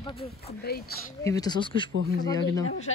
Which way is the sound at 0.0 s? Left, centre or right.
Left.